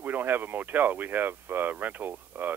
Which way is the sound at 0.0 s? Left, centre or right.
Right.